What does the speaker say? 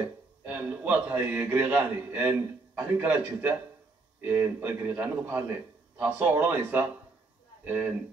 Waa tahay, gariiqaani, arrin kalaa jirta ay gariiqaanadu ka hadleen, taasoo odhanaysa.